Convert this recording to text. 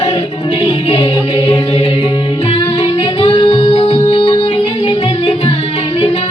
कुणी गेले. ला ला ला ला ला ला ला.